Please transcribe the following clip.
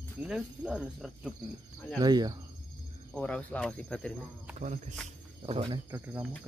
Ini wis iki anu redup iki. Lah iya. Ora wis lawas sih baterine. Kemana, guys? Kemana? Dodol.